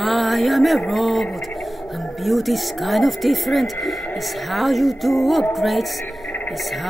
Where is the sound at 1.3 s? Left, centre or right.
Centre.